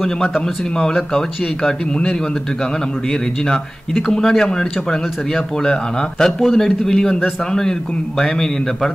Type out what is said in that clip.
கொஞ்சமா தமிழ் சினிமாவில் கவர்ச்சியை காட்டி முன்னேறி வந்துட்டு இருக்காங்க நம்மளுடைய ரெஜினா. இதுக்கு முன்னாடி அவங்க நடித்த படங்கள் சரியா போல. ஆனா தற்போது நடித்து வெளிவந்த சரவணன் இருக்கும் பயமேன் என்ற படத்தை